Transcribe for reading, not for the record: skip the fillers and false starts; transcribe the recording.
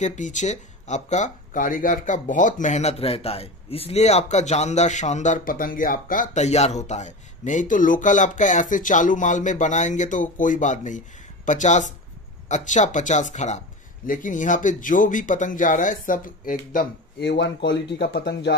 के पीछे आपका कारीगर का बहुत मेहनत रहता है, इसलिए आपका जानदार शानदार पतंगे आपका तैयार होता है। नहीं तो लोकल आपका ऐसे चालू माल में बनाएंगे तो कोई बात नहीं, 50 अच्छा 50 खराब। लेकिन यहाँ पे जो भी पतंग जा रहा है सब एकदम A1 quality का पतंग जा।